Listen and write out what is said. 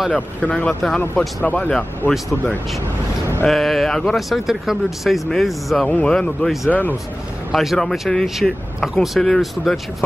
Porque na Inglaterra não pode trabalhar, o estudante. Agora, se é um intercâmbio de 6 meses a um ano, 2 anos, aí geralmente a gente aconselha o estudante.